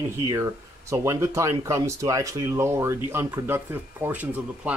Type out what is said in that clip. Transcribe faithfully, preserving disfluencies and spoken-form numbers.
Here. So when the time comes to actually lower the unproductive portions of the plant,